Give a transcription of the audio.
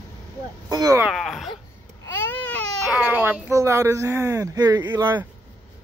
What? Oh, I pulled out his hand. Here, Eli.